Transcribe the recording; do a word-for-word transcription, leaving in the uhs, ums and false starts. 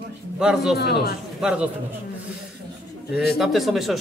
Bardzo ostry nóż, bardzo ostry nóż. Yy, Tamte są jeszcze.